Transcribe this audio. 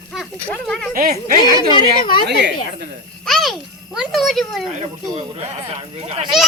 ஏய், ஏய், அடுத்து வாங்க. ஏய், ஒன்று ஊட்டி போடு.